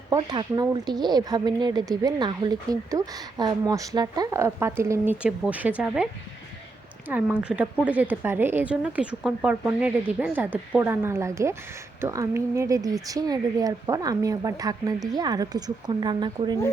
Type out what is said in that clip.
পর ঢাকনা উল্টিয়ে এভাবে নেড়ে দিবেন, না হলে কিন্তু মশলাটা পাতিলের নিচে বসে যাবে আর মাংসটা পুড়ে যেতে পারে। এই জন্য কিছুক্ষণ পর পর নেড়ে দিবেন যাতে পোড়া না লাগে। তো আমি নেড়ে দিয়েছি। নেড়ে দেওয়ার পর আমি আবার ঢাকনা দিয়ে আরও কিছুক্ষণ রান্না করে নিব।